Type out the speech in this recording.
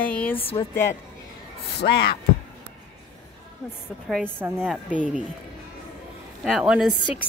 With that flap. What's the price on that baby? That one is